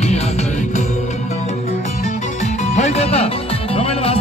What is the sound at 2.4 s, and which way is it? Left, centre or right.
Music, left.